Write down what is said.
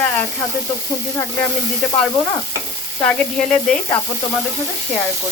এক হাতে তো খুন্তি থাকলে আমি দিতে পারবো না, তো আগে ঢেলে দেই, তারপর তোমাদের সাথে শেয়ার করি।